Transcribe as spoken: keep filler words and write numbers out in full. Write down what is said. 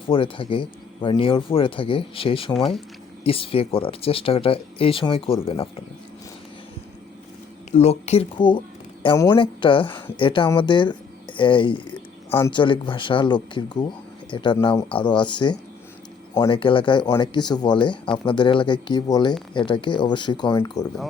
পড়ে থাকে বা নিয়র পড়ে থাকে, সেই সময় স্প্রে করার চেষ্টাটা এই সময় করবেন আপনারা। লক্ষ্মীর গু এমন একটা, এটা আমাদের এই আঞ্চলিক ভাষা লক্ষ্মীর গু, এটার নাম আরও আছে, অনেক এলাকায় অনেক কিছু বলে। আপনাদের এলাকায় কি বলে এটাকে অবশ্যই কমেন্ট করবেন।